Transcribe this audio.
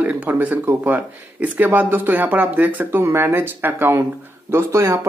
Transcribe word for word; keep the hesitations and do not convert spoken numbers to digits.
Information के ऊपर। इसके बाद दोस्तों यहाँ पर आप देख सकते हो मैनेज अकाउंट। दोस्तों यहाँ पर।